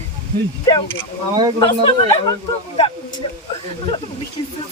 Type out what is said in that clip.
আমাকে।